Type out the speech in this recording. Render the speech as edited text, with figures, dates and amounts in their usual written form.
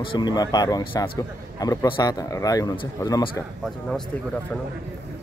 सुम्निमा पारवाङ साँझको हाम्रो प्रसाद राई हुनुहुन्छ। हजुर नमस्कार। हजुर नमस्ते, गुड आफ्टरनुन।